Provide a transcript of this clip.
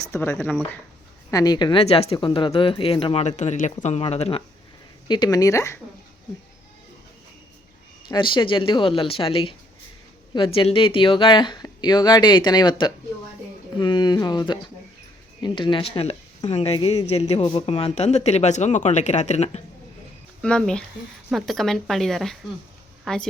ಮಸ್ತ್ ಬರ್ತೈತೆ ನಮಗೆ. ನಾನು ಈ ಕಡೆನೇ ಜಾಸ್ತಿ ಕುಂದ್ರೋದು. ಏನರ ಮಾಡುತ್ತಂದ್ರೆ ಇಲ್ಲೇ ಕೂತ್ಕೊಂಡು ಮಾಡೋದ್ರನ್ನ. ಇಟ್ಟಿಮ್ಮ ನೀರ. ಹರ್ಷ ಜಲ್ದಿ ಹೋದ್ಲಲ್ಲ ಶಾಲೆಗೆ ಇವತ್ತು. ಜಲ್ದಿ ಐತಿ. ಯೋಗ ಡೇ ಐತನ ಇವತ್ತು. ಹೌದು, ಇಂಟರ್ನ್ಯಾಷ್ನಲ್. ಹಾಗಾಗಿ ಜಲ್ದಿ ಹೋಗ್ಬೇಕಮ್ಮ ಅಂತಂದು ತಲೆ ಬಾಚ್ಕೊಂಡು ಮಕ್ಕೊಂಡ್ಲಕ್ಕಿ ರಾತ್ರಿನ. ಮಮ್ಮಿ ಮತ್ತೆ ಕಮೆಂಟ್ ಮಾಡಿದ್ದಾರೆ. ಆಚೆ.